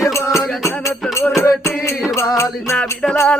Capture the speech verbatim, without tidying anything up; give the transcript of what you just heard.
నా నోట్ల నోరు పెట్టి నా బిడ్డలా.